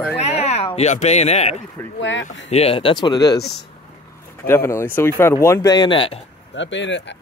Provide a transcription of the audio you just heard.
Wow. Yeah, a bayonet. That'd be pretty cool. Wow. Yeah, that's what it is. Definitely. So we found one bayonet. That bayonet.